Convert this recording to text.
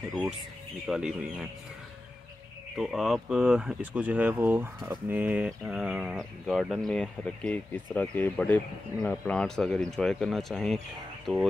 Roots निकाली हुई हैं। तो आप इसको जो है वो अपने गार्डन में रख के इस तरह के बड़े प्लांट्स अगर इंजॉय करना चाहें तो।